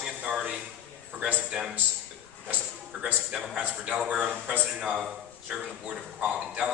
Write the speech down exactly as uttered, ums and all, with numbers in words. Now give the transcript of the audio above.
Authority, Progressive Dems, Progressive, Progressive Democrats for Delaware. I'm the president of, serving the board of Equality Delaware.